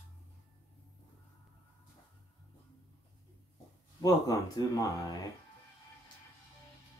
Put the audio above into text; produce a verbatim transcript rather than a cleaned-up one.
Welcome to my.